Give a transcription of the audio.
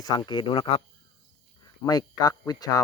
สังเกตดูนะครับ ไม่กักวิชา